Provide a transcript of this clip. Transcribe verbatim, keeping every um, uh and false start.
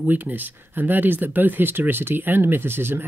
Weakness, and that is that both historicity and mythicism.